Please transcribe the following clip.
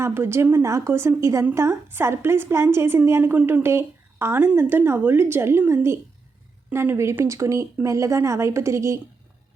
నా బుజ్జమ్మ నా కోసం ఇదంతా సర్ప్రైజ్ ప్లాన్ చేసింది అనుకుంటుంటే ఆనందంతో నా ఒళ్ళు జల్లుమంది. నన్ను విడిపించుకుని మెల్లగా నా వైపు తిరిగి.